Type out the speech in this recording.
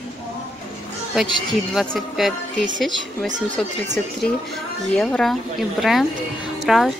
Почти 25 833 евро. И бренд Ralph.